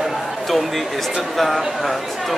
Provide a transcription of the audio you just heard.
Tom die is te laat. Tom.